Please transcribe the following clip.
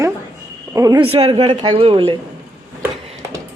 অনুসুয়ার ঘরে থাকবে বলে।